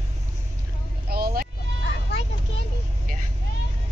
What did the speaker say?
Oh, like a candy? Yeah.